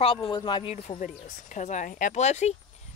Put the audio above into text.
Problem with my beautiful videos, because I epilepsy.